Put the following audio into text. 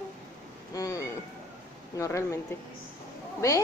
No realmente. Ve.